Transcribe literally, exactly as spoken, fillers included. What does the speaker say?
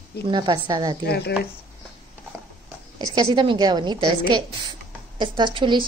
Una pasada, tía. Al revés. Es que así también queda bonito. Es que pff, estás chulísimo.